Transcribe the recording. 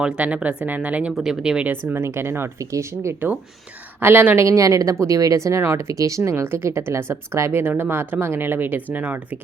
All തന്നെ press ചെയ്യണം. എന്നാലേ ഞാൻ പുതിയ പുതിയ വീഡിയോസ് ഇടുമ്പോൾ നിങ്ങൾക്ക് അതിന്റെ നോട്ടിഫിക്കേഷൻ കിട്ടൂ. അല്ലാന്നുണ്ടെങ്കിൽ ഞാനിടുന്ന പുതിയ വീഡിയോസിന്റെ നോട്ടിഫിക്കേഷൻ നിങ്ങൾക്ക് കിട്ടത്തില്ല. സബ്സ്ക്രൈബ് ചെയ്തുകൊണ്ട് മാത്രം അങ്ങനെയുള്ള വീഡിയോസിന്റെ നോട്ടിഫിക്കേഷൻ.